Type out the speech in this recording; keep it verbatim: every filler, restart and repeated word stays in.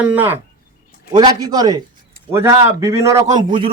না। ওঝা কি করে? ওঝা বিভিন্ন রকম বুজরুক।